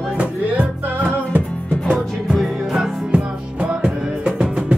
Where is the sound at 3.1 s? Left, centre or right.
Right.